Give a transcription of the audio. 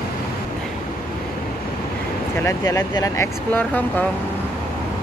Jalan-jalan-jalan explore Hong Kong.